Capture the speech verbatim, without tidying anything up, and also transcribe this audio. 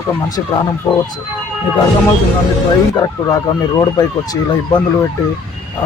ఒక మనిషి ప్రాణం పోవచ్చు. మీకు అర్థమవుతుందా? మీరు డ్రైవింగ్ కరెక్ట్ రాక మీరు రోడ్డు పైకి వచ్చి ఇలా ఇబ్బందులు పెట్టి.